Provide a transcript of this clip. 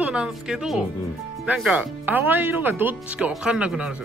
なんですけど、なんか淡い色がどっちか分かんなくなるんですよ。